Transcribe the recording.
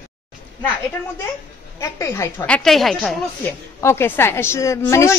না, এটার মধ্যে একটাই হাইট হয়। একটাই হাইট হয়। 16 সিএম। ওকে, মানে।